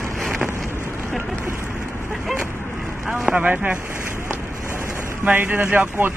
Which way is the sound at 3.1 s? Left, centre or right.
Right.